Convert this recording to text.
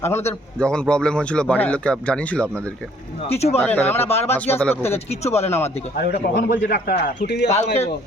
এখন ওদের যখন প্রবলেম হয়েছিল বাড়ির লোককে জানিয়েছিল আপনাদেরকে? কিছু বলে না, আমরা বারবার জিজ্ঞাসা হাসপাতালে করতে গেছি, কিচ্ছু বলে না আমার দিকে। আর ওটা কখন বলছে ডাক্তার? কালকে।